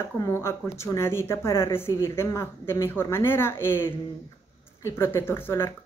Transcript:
Como acolchonadita para recibir de mejor manera el protector solar.